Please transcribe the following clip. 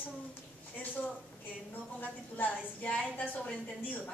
Eso que no ponga titulada, y ya está sobreentendido.